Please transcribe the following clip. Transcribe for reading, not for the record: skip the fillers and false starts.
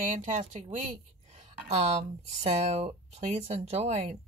Fantastic week. So please enjoy.